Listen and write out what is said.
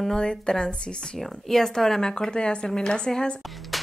De transición. Y hasta ahora me acordé de hacerme las cejas.